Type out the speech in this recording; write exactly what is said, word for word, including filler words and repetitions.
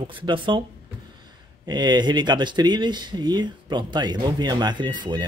Oxidação, é, religado as trilhas e pronto, tá aí, novinha a máquina em folha.